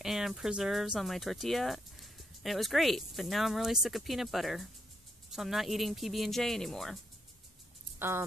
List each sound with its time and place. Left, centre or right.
0.0 s speech: centre